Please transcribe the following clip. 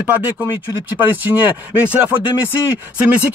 Pas bien comme ils tuent les petits Palestiniens. Mais c'est la faute de Messi. C'est Messi.